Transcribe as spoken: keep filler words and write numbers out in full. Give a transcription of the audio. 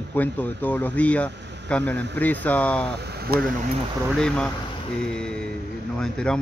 Cuento de todos los días, cambia la empresa, vuelven los mismos problemas, eh, nos enteramos.